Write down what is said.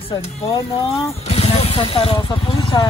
Po, no? Nasa Santa Rosa po siya.